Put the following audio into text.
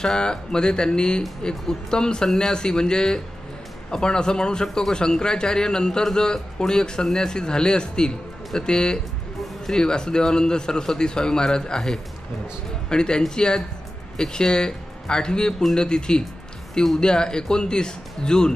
मध्ये त्यांनी एक उत्तम संन्यासी, म्हणजे आपण असं म्हणू शकतो की शंकराचार्य नंतर जर कोणी एक संन्यासी झाले असतील तर ते श्री वासुदेवानंद सरस्वती स्वामी महाराज आहे. आणि त्यांची आज 108वी पुण्यतिथी, ती उद्या 29 जून.